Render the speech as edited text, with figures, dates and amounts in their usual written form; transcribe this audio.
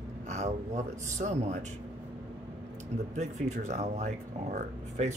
I love it so much. The big features I like are face.